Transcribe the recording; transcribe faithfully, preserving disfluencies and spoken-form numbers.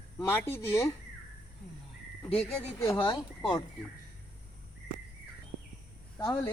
মাটি দিয়ে ঢেকে দিতে হয় পটটি, তাহলে।